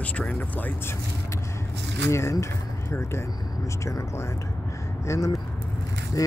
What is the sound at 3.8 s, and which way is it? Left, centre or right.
Speech, left.